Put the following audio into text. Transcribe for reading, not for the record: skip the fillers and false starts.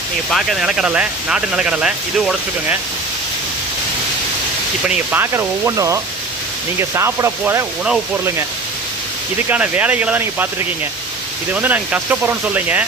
நீங்கள் பார்க்குற நிலக்கடலை, நாட்டு நிலக்கடலை, இது உடச்சிக்கோங்க. இப்போ நீங்கள் பார்க்குற ஒவ்வொன்றும் நீங்கள் சாப்பிட போகிற உணவுப் பொருளுங்க. இதுக்கான வேலைகளை தான் நீங்கள் பார்த்துருக்கீங்க. இது வந்து நாங்கள் கஷ்டப்படுறோம்னு சொல்லிங்க.